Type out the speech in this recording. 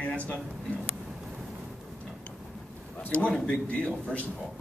Of that stuff? No. No. It wasn't a big deal, first of all.